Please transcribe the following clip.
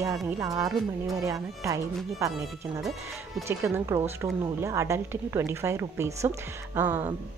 ആണെങ്കിൽ 6 മണി വരെയാണ് ടൈമിങ് പറഞ്ഞിരിക്കുന്നത്. ഉച്ചയ്ക്കൊന്നും ക്ലോസ്ഡ് ഒന്നുമില്ല. അഡൽട്ടിന് 25 റുപ്പീസും.